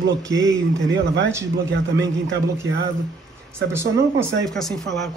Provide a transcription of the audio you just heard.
Bloqueio, entendeu? Ela vai te desbloquear também quem tá bloqueado. Se a pessoa não consegue ficar sem falar.